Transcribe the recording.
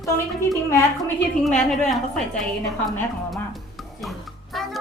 ตรงนี้เป็นที่ทิ้งแมสเขามีที่ทิ้งแมสให้ด้วยนะเขาใส่ใจในความแมสของเรามาก จริง